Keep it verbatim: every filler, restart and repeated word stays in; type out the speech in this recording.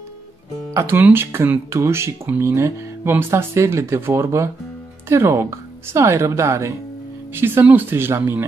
Atunci când tu și cu mine vom sta serile de vorbă, te rog să ai răbdare și să nu strigi la mine.